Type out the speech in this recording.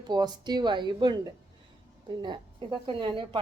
Positive വൈബുണ്ട്. പിന്നെ ഇതൊക്കെ ഞാൻ.